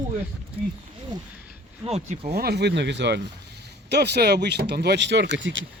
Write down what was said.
S, P, U. Ну, типу, воно ж видно візуально. То все обычно, там 24 тільки.